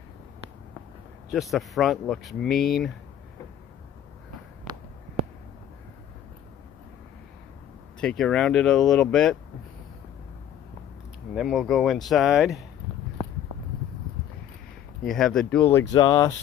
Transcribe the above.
Just the front looks mean. Take you around it a little bit, and then we'll go inside. You have the dual exhaust.